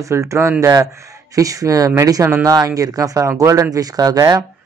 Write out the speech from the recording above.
ஃபில்டரும் இந்த ஃபிஷ் மெடிசனும் தான் வாங்கியிருக்கேன் கோல்டன் ஃபிஷ்க்காக.